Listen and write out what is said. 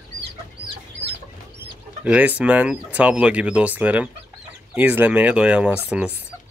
Resmen tablo gibi dostlarım. İzlemeye doyamazsınız.